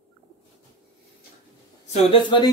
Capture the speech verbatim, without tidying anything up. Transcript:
So that's what it.